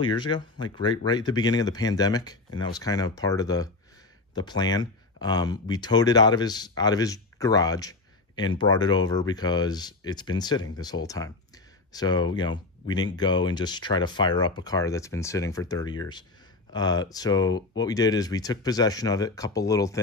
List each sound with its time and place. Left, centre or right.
0.0 s speech: centre